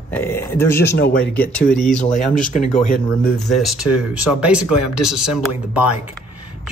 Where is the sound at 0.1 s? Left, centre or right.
Centre.